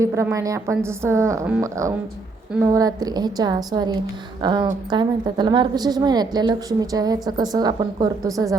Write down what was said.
प्रमाणे आपण जसं नवरात्री ह्याच्या, सॉरी, काय म्हणतात त्याला, मार्गशीर्ष महिन्यातल्या लक्ष्मीच्या ह्याचं कसं आपण करतो सजावट.